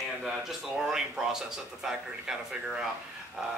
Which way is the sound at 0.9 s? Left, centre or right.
Centre.